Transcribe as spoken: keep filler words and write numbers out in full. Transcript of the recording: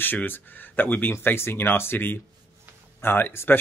Issues that we've been facing in our city, uh, especially.